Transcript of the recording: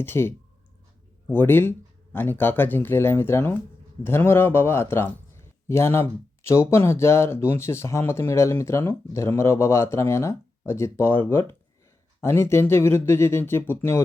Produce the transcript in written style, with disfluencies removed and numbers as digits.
इथे वडील आणि काका जिंकलेले आहे मित्रांनो. धर्मराव बाबा आत्राम यांना 54,206 मतं मिळाले मित्रांनो. धर्मराव बाबा आत्राम यांना, अजित पवार गट. आणि त्यांच्या विरुद्ध जे त्यांचे पुतणे होते.